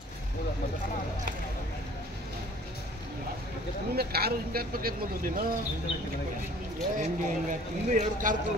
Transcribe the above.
ಸುಮ್ಮನೆ ಕಾರು ಹಿಂಗೆ ಹಾಕ್ಬೇಕಾಯ್ತು ಮೊದಲು ನೀನು. ಇನ್ನೂ ಎರಡು ಕಾರ್.